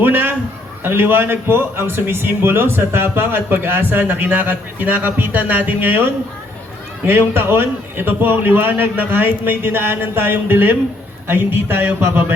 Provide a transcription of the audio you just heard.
Una, ang liwanag po ang sumisimbolo sa tapang at pag-asa na kinakapitan natin ngayon. Ngayong taon, ito po ang liwanag na kahit may dinaanan tayong dilim, ay hindi tayo papabayaan.